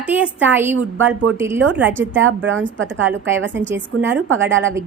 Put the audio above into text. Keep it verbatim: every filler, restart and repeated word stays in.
జాతీయ స్థాయి వుడ్బాల్ పోటీల్లో రజత, బ్రాంజ్ పతకాలు కైవసం చేసుకున్నారు పగడాల.